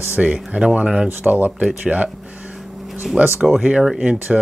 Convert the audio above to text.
See, I don't want to install updates yet. So let's go here into